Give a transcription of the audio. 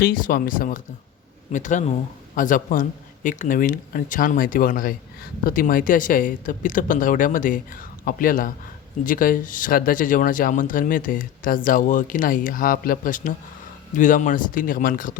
श्री स्वामी समर्थ. मित्रांनो, आज आपण एक नवीन आणि छान माहिती बघणार आहे. तर ती माहिती अशी आहे, तर पितृ पंधरवड्यामध्ये आपल्याला जे काही श्राद्धाच्या जेवणाचे आमंत्रण मिळते त्यास जावं की नाही हा आपला प्रश्न द्विधा मनस्थिती निर्माण करतो.